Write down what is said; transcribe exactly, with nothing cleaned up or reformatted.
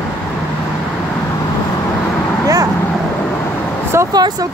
Yeah. So far, so good.